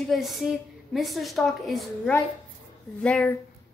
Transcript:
You guys see, Mr. Stock is right there.